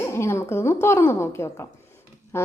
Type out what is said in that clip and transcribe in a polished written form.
ഇനി നമുക്കിതൊന്ന് തുറന്ന് നോക്കി നോക്കാം.